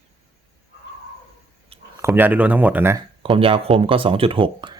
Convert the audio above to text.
ความยาวโดยรวมทั้งหมดนะความยาวคมก็ 2.6